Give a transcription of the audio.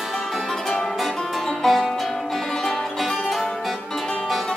(no speech)